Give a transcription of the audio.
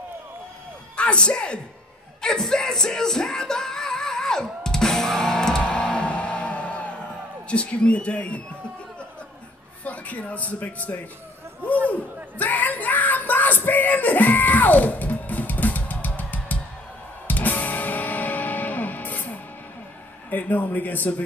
I said, if this is heaven, just give me a day. Fucking hell, this is a big stage. Woo! Then I must be in hell! It normally gets a bit.